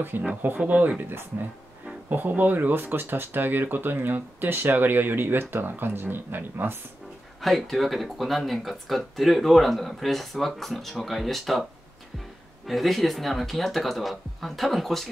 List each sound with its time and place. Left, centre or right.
0.1 s speech: right
0.7 s speech: right
2.0 s speech: right
7.4 s speech: centre
12.6 s speech: centre